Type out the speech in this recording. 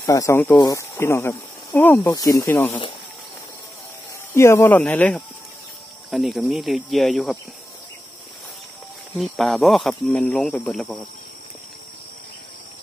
ปลาสองตัวครับพี่น้องครับ โอ้ บ่กินพี่น้องครับ เหยื่อบ่หล่อนให้เลยครับ อันนี้ก็มีเหยื่ออยู่ครับ มีปลาบ่ครับ แม่นลงไปเบิดแล้วบ่ครับ